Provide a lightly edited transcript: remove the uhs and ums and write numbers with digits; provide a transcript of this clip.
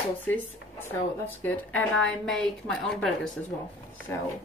Sauces, so that's good. And I make my own burgers as well. So.